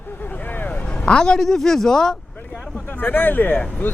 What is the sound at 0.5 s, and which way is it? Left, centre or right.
Vehicle, left.